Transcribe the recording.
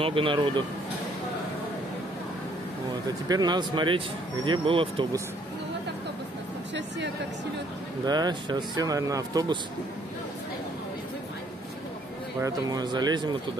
Много народу. Вот, а теперь надо смотреть, где был автобус. Ну вот автобус у нас. Сейчас все как селедки. Да, сейчас все, наверное, автобус. Поэтому залезем мы туда.